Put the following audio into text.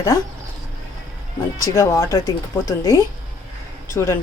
కదా, మంచిగా వాటర్ అయితే ఇంకిపోతుంది చూడండి.